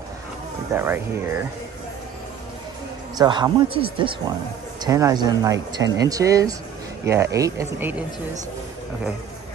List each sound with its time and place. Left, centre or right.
0.7 s speech: centre
3.2 s speech: centre